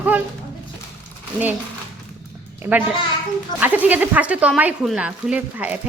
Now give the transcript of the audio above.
খোল, নে এবার। আচ্ছা ঠিক আছে, ফার্স্টে তমাই খুল না, খুলে।